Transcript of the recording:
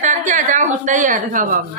તાર ક્યાં જાવું તૈયાર થવામાં?